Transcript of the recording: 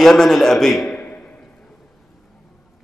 اليمن الأبي.